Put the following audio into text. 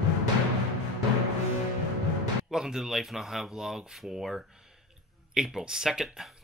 Welcome to the Life in Ohio vlog for April 2nd,